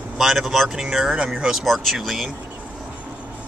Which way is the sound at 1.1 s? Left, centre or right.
Right.